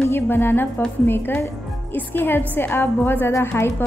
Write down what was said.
ये बनाना puff maker. इसकी help से आप बहुत ज़्यादा हाई पफ।